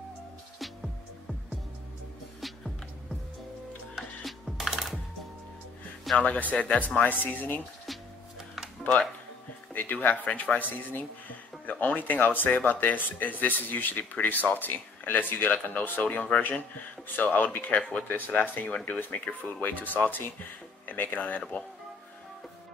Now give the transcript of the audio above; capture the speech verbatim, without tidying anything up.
Now, like I said, that's my seasoning, but they do have French fry seasoning. The only thing I would say about this is this is usually pretty salty, unless you get like a no sodium version. So I would be careful with this. The last thing you wanna do is make your food way too salty and make it unedible.